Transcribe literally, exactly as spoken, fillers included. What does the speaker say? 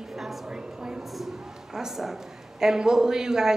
Fast break points. Awesome. And what will you guys